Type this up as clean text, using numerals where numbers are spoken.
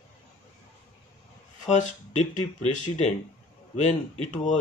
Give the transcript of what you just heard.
First Deputy President when it was.